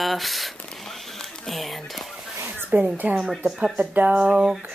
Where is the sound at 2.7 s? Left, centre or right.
Right.